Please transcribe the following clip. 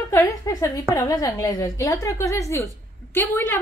Cosa és fer servir paraules angleses i l'altra cosa és dius, què vull la